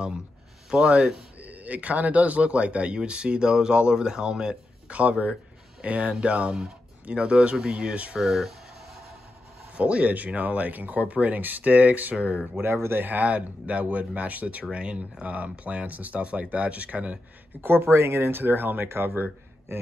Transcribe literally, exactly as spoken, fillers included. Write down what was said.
But it kind of does look like that. You would see those all over the helmet cover, and, um, you know, those would be used for foliage, you know, like incorporating sticks or whatever they had that would match the terrain, um, plants and stuff like that, just kind of incorporating it into their helmet cover.